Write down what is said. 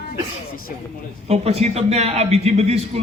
તો પછી તમને આ બીજી બધી સ્કૂલ.